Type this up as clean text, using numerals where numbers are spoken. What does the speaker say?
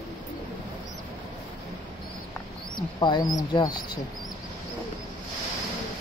পায়ে মোজা আসছে।